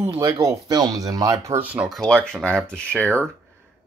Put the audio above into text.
Lego films in my personal collection I have to share.